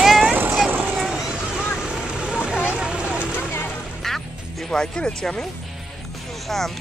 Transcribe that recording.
You like it? It's yummy.